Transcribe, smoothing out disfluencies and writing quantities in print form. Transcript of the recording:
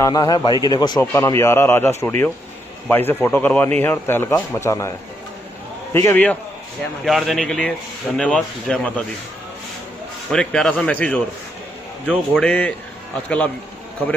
आना है भाई की, देखो शॉप का नाम यारा राजा स्टूडियो, भाई से फोटो करवानी है और तहलका मचाना है। ठीक है भैया, प्यार देने के लिए धन्यवाद, जय माता दी। और एक प्यारा सा मैसेज और, जो घोड़े आजकल आप खबरें।